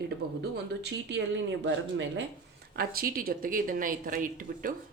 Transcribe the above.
ಇಡಬಹುದು. ಒಂದು ಚೀಟಿಯಲ್ಲಿ ನೀವು ಬರೆದ ಮೇಲೆ ಆ ಚೀಟಿ ಜೊತೆಗೆ ಇದನ್ನು ಈ ಥರ ಇಟ್ಬಿಟ್ಟು.